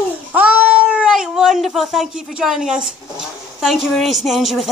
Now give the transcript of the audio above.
All right, wonderful. Thank you for joining us. Thank you for raising the energy with